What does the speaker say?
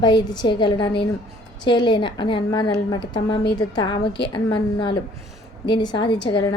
ఇది చేయగలనా, నేను చేయలేనా అనే అనుమానాలు అనమాట. తమ మీద తామకే అనుమానాలు, దీన్ని సాధించగలనా?